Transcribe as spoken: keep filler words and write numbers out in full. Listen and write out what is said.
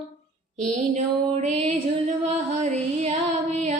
હિંડોળે ઝૂલવા હરી આવ્યા.